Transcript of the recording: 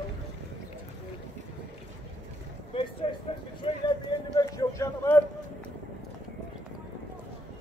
There's distance between every individual, gentlemen.